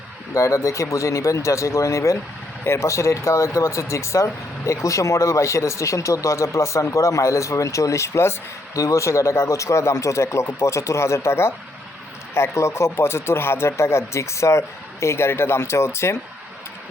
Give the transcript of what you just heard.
গাড়িটা দেখে বুঝে নেবেন, যাচাই করে নেবেন। এর পাশে রেড কালার দেখতে পাচ্ছেন Gixxer, 21-এ model, 22-এর registration, 14,000 plus run করা, মাইলেজ পাবেন 40 প্লাস, 2 বছর গাড়িটা কাগজ করা, দাম চলছে 1,75,000 টাকা। 1,75,000 টাকা জিক্সার এই গাড়িটার দাম চাওয়া হচ্ছে।